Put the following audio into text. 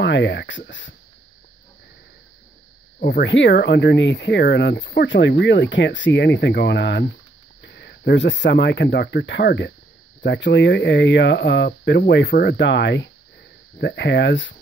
Y-axis. Over here, underneath here, and unfortunately really can't see anything going on, there's a semiconductor target. It's actually a bit of wafer, a die, that has